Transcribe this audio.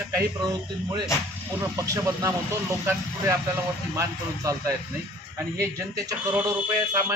काही प्रवृत्तींमुळे पूर्ण पक्ष बदनाम होतो, लोकांपुढे आपल्याला वरती मान करून चालता येत नाही आणि हे जनतेचे करोडो रुपये सामान्य.